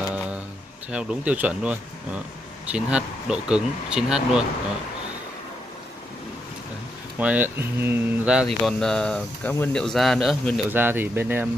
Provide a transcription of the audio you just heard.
Theo đúng tiêu chuẩn luôn. Đó. 9H độ cứng 9H luôn. Đó. Ngoài ra thì còn các nguyên liệu da nữa. Nguyên liệu da thì bên em.